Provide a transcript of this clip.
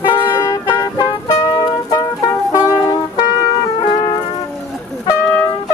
(no speech)